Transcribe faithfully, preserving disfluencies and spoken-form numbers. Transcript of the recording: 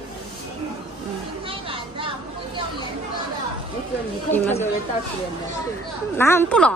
嗯。你们那不老。